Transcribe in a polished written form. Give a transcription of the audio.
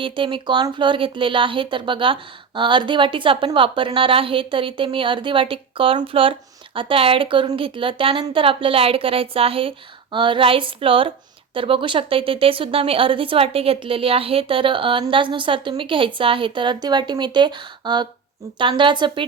इथे मी कॉर्नफ्लॉवर घेतलेला आहे. तर बघा, अर्धी वाटीच आपण वापरणार आहे. तर इथे मी अर्धी वाटी कॉर्नफ्लॉवर आता ॲड करून घेतलं. त्यानंतर आपल्याला ॲड करायचं आहे राईस फ्लॉवर. तर बघू शकता इथे ते सुद्धा मी अर्धीच वाटी घेतलेली आहे. तर अंदाजनुसार तुम्ही घ्यायचं आहे. तर अर्धी वाटी मी इथे तांदळाचं पीठ.